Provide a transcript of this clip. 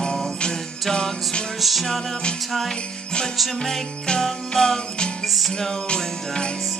All the dogs were shut up tight, but Jamaica loved the snow and ice.